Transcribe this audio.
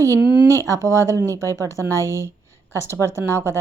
ఇన్ని అపవాదులు నీపై పడుతున్నాయి? కష్టపడుతున్నావు కదా.